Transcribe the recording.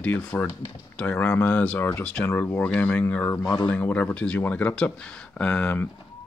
Ideal for dioramas or just general wargaming or modeling or whatever it is you want to get up to.